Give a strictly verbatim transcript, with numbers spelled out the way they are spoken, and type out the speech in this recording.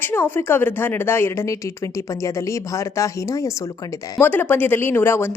ದಕ್ಷಿಣ Africa ವಿರುದ್ಧ ನಡೆದ ಎರಡನೇ ಟಿ ಟ್ವೆಂಟಿ ಪಂದ್ಯದಲ್ಲಿ ಭಾರತ ಹೀನಾಯ ಸೋಲು ಕಂಡಿದೆ. ಮೊದಲ ಪಂದ್ಯದಲ್ಲಿ ನೂರ ಒಂದು.